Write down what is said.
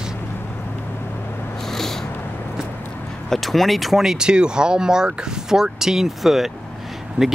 A 2022 Haulmark 14-foot. And again,